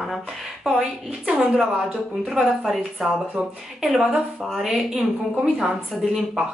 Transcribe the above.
Poi il secondo lavaggio appunto lo vado a fare il sabato e lo vado a fare in concomitanza dell'impacco.